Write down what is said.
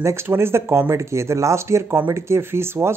Next one is the COMEDK. The last year COMEDK fees was